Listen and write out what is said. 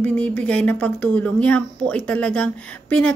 Binibigay na pagtulong. Yan po ay talagang